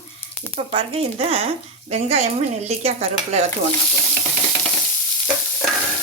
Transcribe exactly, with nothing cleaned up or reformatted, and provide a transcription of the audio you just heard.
இப்போ பாருங்கள், இந்த வெங்காயமும் நெல்லிக்காய் கருவேப்பிலை எல்லாத்தையும் ஒன்றா போடணும்.